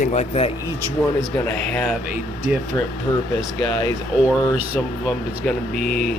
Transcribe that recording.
Like that. Each one is going to have a different purpose, guys, or some of them is going to be